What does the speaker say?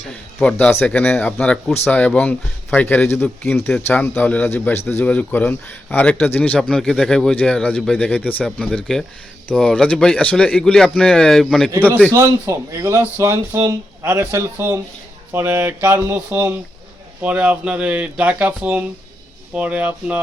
পর্দা আছে এখানে। আপনারা কুরসা এবং পাইকারি যদি কিনতে চান তাহলে রাজীব ভাইয়ের সাথে যোগাযোগ করুন। আর একটা জিনিস আপনাকে দেখাইবো যে রাজীব ভাই দেখাইতেছে আপনাদেরকে। তো রাজীব ভাই, আসলে এগুলি আপনি মানে কোথাতে? সোয়াং ফোম, এগুলা সোয়াং foam, RFL foam, পরে কার্মো ফোম, পরে আপনার এই ঢাকা ফোম, পরে আপনার।